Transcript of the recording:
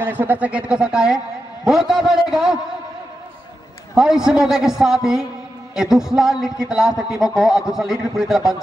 सुंदर से गेंद को सरका है, मौका बनेगा और इस मौके के साथ ही ये दूसरा लीड की तलाश है टीमों को और दूसरा लीड भी पूरी तरह बन।